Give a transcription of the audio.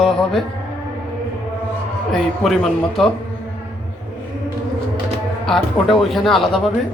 হবে এই পরিমাণ মতো, আর ওটা ওইখানে আলাদাভাবে।